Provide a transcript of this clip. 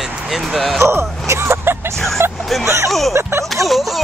In the.